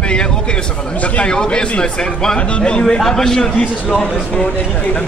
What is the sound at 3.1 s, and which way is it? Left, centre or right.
Speech, centre.